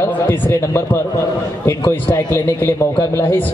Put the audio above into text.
तीसरे नंबर पर इनको स्ट्राइक लेने के लिए मौका मिला है।